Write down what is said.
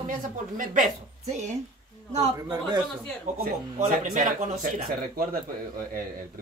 Comienza por el primer beso. Sí. No, el primer beso. O la primera conocida. Se recuerda el